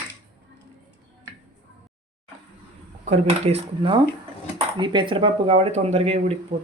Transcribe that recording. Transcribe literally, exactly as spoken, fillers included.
Cooker పెట్టేసుకుందాం. ఇది పెసరపప్పు కాబట్టి తొందరగా ఉడికిపోతుంది.